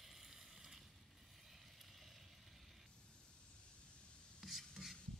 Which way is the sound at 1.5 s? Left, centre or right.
Centre.